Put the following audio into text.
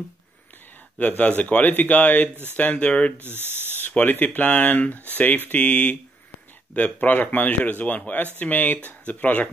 that does the quality guide, standards, quality plan, safety. The project manager is the one who estimates. The project